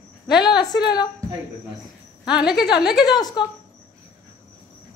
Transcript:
ले लो रस्सी ले लो। हाँ लेके जाओ, लेके जाओ उसको।